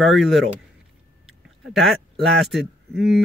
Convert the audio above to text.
Very little. That lasted.